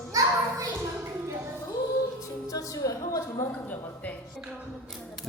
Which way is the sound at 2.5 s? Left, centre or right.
Left.